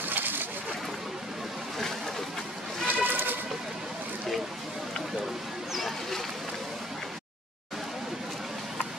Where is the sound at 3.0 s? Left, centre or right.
Right.